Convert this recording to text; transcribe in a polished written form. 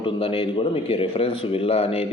ఉంటుందనేది కూడా మీకు రిఫరెన్స్ విల్లా అనేది.